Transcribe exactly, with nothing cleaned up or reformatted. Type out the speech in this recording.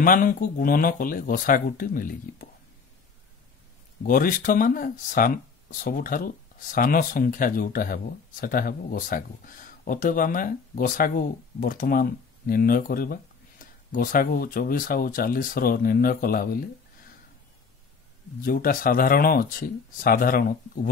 ଏମାନଙ୍କୁ ଗୁଣନ କଲେ ଗସାଗୁଟି ମିଳିଯିବ। ଗରିଷ୍ଠ ମାନେ ସବୁଠାରୁ ସାନ ସଂଖ୍ୟା ଯେଉଁଟା ହେବ, ସେଟା ହେବ ଗସାଗୁ। ଅତଏବ ଆମେ ଗସାଗୁ ବର୍ତ୍ତମାନ ନିର୍ଣ୍ଣୟ କରିବା। ଗସାଗୁ ଚବିଶ ଆଉ ଚାଳିଶର ନିର୍ଣ୍ଣୟ କଲାବେଳେ ଯେଉଁଟା ସାଧାରଣ ଅଛି, ସାଧାରଣ।